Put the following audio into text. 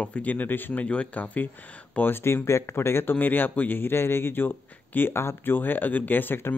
Profit generation में जो है काफ़ी पॉजिटिव इम्पैक्ट पड़ेगा। तो मेरी आपको यही राय रहेगी जो कि आप जो है अगर गैस सेक्टर में।